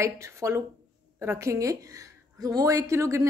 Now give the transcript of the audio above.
Diet follow रखेंगे। तो वो 1 किलो गिरने।